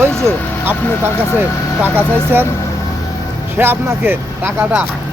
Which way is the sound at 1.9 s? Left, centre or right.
Right.